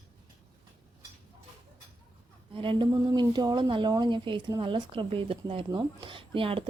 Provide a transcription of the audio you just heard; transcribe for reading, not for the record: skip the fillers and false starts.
2-3 മിനിറ്റോളം നല്ലോണം ഞാൻ ഫേസിന് നല്ല സ്ക്രബ് ചെയ്തിട്ടുണ്ടായിരുന്നു. ഇനി അടുത്ത